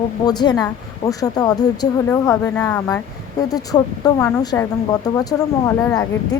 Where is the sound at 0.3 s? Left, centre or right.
Centre.